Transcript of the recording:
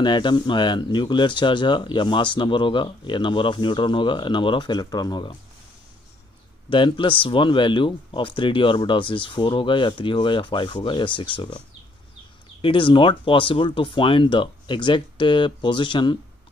Atom nuclear charge है या mass number होगा या number of neutron होगा या number of electron होगा। The n plus 1 value of 3d orbitals is 4 होगा या 3 होगा या 5 होगा या 6 होगा। It is not possible to find the exact position.